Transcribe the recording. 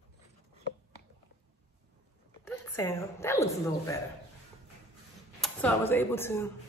That looks a little better. So I was able to.